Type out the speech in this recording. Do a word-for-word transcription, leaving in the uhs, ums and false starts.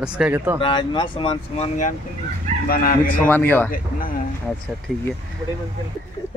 ᱨᱟᱹᱥᱠᱟᱹ ᱜᱮᱛᱚ? ᱨᱟᱡᱽᱢᱟ ᱥᱚᱢᱟᱱ ᱥᱚᱢᱟᱱ ᱜᱮᱭᱟ ᱵᱟᱱᱟᱨ ᱢᱤᱫ ᱥᱚᱢᱟᱱ ᱜᱮ ᱵᱟ? ᱟᱪᱪᱷᱟ, ᱴᱷᱤᱠ ᱜᱮᱭᱟ।